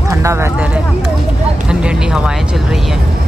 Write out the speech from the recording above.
ठंडा वेदर है, ठंडी ठंडी हवाएं चल रही हैं।